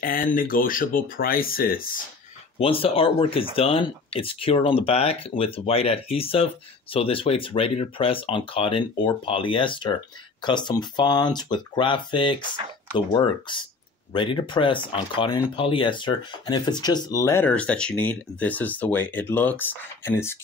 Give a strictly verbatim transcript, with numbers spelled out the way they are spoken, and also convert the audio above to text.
And negotiable prices. Once the artwork is done, it's cured on the back with white adhesive, so this way it's ready to press on cotton or polyester. Custom fonts with graphics, the works. Ready to press on cotton and polyester. And if it's just letters that you need, this is the way it looks, and it's